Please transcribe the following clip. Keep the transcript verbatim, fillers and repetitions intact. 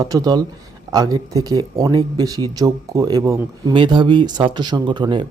ছাত্রদল আগের থেকে অনেক বেশি যোগ্য এবং মেধাবী ছাত্র সংগঠনে।